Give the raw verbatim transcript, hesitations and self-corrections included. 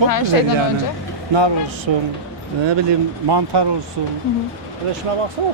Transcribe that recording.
Güzel Her şeyden yani. önce. Nar olsun, ne bileyim mantar olsun. Hı hı. Şuna baksana.